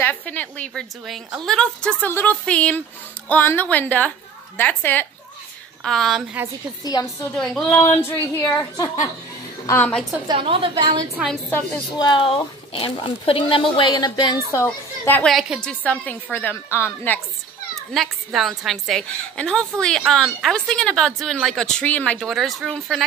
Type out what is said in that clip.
Definitely we're doing a little, just a little theme on the window. That's it. As you can see, I'm still doing laundry here. I took down all the Valentine's stuff as well, and I'm putting them away in a bin so that way I could do something for them next Valentine's Day. And hopefully, I was thinking about doing like a tree in my daughter's room for next.